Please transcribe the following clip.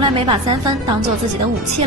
来没把三分当做自己的武器。